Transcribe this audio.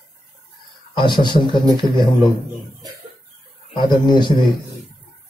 आज सत्संग करने के लिए हम लोग आदरणीय श्री।